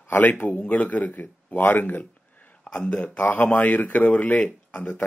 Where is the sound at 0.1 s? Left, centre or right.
Left.